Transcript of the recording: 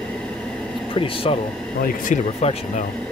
It's pretty subtle. Well, you can see the reflection now.